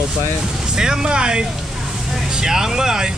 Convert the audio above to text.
谁买？想买。